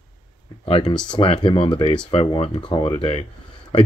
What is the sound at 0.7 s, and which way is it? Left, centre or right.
Speech, left.